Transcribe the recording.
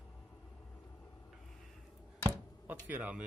Otwieramy.